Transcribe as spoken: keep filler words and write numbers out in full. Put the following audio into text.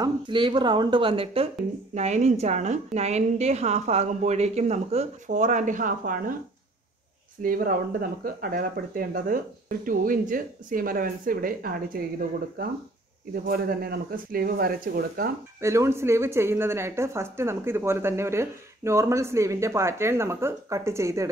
Sleeve round വന്നിട്ട് nine ഇഞ്ചാണ്. നയന്റെ half ആകുമ്പോഴേക്കും നമുക്ക് four and half ആണ് സ്ലീവ് റൗണ്ട് നമുക്ക് അടയാളപ്പെടുത്തേണ്ടത്. ഒരു two inch seam allowance ഇവിടെ ആഡ് ചെയ്ത് കൊടുക്കാം. ഇതുപോലെ തന്നെ നമുക്ക് സ്ലീവ് വരച്ച് കൊടുക്കാം. ബലൂൺ സ്ലീവ് ചെയ്യുന്നതിനായിട്ട് ഫസ്റ്റ് നമുക്ക് ഇതുപോലെ തന്നെ ഒരു നോർമൽ സ്ലീവിന്റെ പാറ്റേൺ നമുക്ക് കട്ട് ചെയ്തെടുക്കാം.